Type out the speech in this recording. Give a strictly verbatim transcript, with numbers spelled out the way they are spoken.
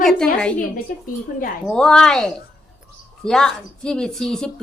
เฮ็ดจังไดอยู่ ได้จักปีคุณยาย โอ้ย เสียชีวิตสี่สิบ